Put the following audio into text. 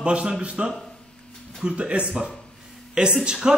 Başlangıçta kuyrukta S var. S'i çıkar.